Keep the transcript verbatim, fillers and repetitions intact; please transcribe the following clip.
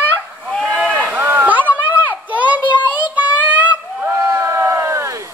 まだまだ準備はいいか？